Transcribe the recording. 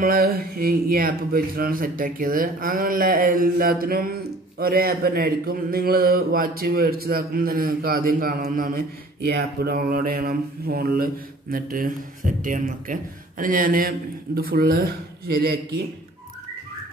നമ്മൾ ഈ ആപ്പ് ഉപയോഗിച്ചിട്ടാണ് സെറ്റാക്കിയത്. അങ്ങനെയുള്ള എല്ലാത്തിനും ഒരേ ആപ്പ് തന്നെ ആയിരിക്കും. നിങ്ങൾ വാച്ച് മേടിച്ചതാക്കുമ്പോൾ തന്നെ നിങ്ങൾക്ക് ആദ്യം കാണാവുന്നതാണ് ഈ ആപ്പ് ഡൗൺലോഡ് ചെയ്യണം ഫോണിൽ, എന്നിട്ട് സെറ്റ് ചെയ്യണം എന്നൊക്കെ. അത് ഞാൻ ഇത് ഫുള്ള് ശരിയാക്കി.